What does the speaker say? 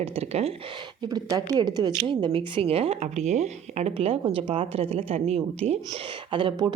எடுத்திருக்கேன். இப்படி தட்டி எடுத்து வச்ச இந்த மிக்சிங்கை அப்படியே அடுப்பில் கொஞ்சம் பாத்திரத்தில் தண்ணியை ஊற்றி அதில் போட்டு.